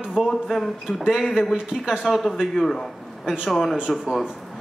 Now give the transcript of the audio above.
Vote them today, they will kick us out of the euro, and so on and so forth.